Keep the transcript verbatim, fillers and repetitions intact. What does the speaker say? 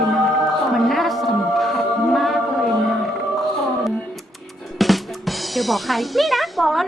นะมันน่าสัมผัสมากเลยนะทุกคน เดี๋ยวบอกใคร นี่นะ บอกแล้วนะ